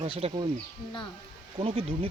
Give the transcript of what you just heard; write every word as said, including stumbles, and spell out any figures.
সেটা করেননি? না। কোনো কি দুর্নীতি?